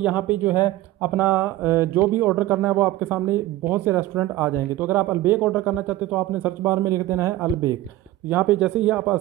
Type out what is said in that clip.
यहाँ पे जो है अपना जो भी ऑर्डर करना है वो आपके सामने बहुत से रेस्टोरेंट आ जाएंगे। तो अगर आप अलबेक ऑर्डर करना चाहते हैं तो आपने सर्च बार में लिख देना है अलबेक। यहाँ पे जैसे ही आप